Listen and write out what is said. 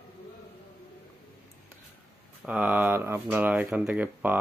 আর আপনারা এখান থেকে।